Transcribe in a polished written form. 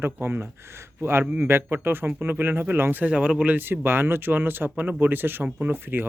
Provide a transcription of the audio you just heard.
কম না। আর ব্যাকপার্টটাও সম্পূর্ণ প্লেন হবে। লং সাইজ আবারও বলে দিচ্ছি, 52, 54, 56, বডি সাইজ সম্পূর্ণ ফ্রি হবে।